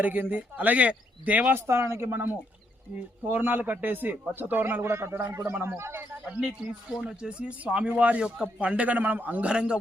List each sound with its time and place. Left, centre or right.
0.0 s speech: right
1.5 s speech: right
7.1 s speech: centre